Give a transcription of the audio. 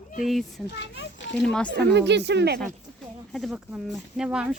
Değilsin. Benim aslan oğlumsun sen. Bebek. Hadi bakalım ne varmış?